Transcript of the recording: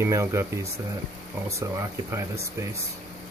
Female guppies that also occupy this space.